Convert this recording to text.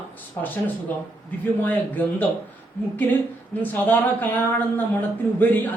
സ്പർശന സുഖം, ദിവ്യമായ ഗന്ധം, മുക്കിന് സാധാരണ കാണുന്ന മണത്തിനുപരി.